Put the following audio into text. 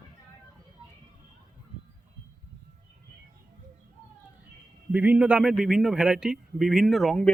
বিভিন্ন দামের বিভিন্ন ভ্যারাইটি, বিভিন্ন রং।